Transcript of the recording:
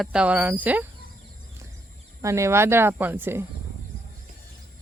વાતાવરણ છે અને વાદળા પણ છે.